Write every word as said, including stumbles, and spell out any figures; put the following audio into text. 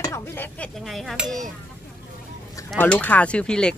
ของพี่เล็กเผ็ดยังไงคะพี่ อ๋อลูกค้าชื่อพี่เล็ก